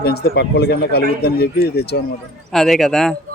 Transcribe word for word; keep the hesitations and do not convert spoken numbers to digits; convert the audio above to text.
పెంచితే పక్క వాళ్ళకన్నా కలుగుద్దని చెప్పి తెచ్చాం అనమాట. అదే కదా.